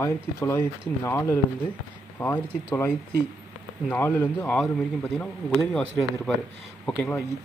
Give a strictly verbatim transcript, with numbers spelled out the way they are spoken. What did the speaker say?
ஆயிரத்தி தொள்ளாயிரத்தி நாலுலேருந்து ஆயிரத்தி தொள்ளாயிரத்தி நாலுலேருந்து ஆறு வரைக்கும் பார்த்தீங்கன்னா உதவி ஆசிரியர் இருந்திருப்பார். ஓகேங்களா?